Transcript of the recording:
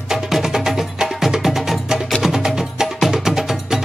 (no speech)